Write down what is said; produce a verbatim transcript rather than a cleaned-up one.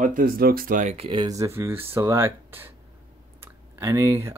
What this looks like is if you select any